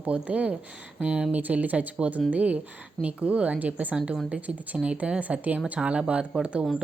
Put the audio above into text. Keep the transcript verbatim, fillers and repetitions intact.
పోతే మీ చెల్లి చచ్చిపోతుంది నీకు అని చెప్పేసి అంటూ ఉంటే చిన్న అయితే సత్య ఏమో చాలా బాధపడుతూ ఉంటుంది.